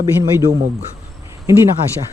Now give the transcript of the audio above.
Sabihin may dumog, hindi na kasya.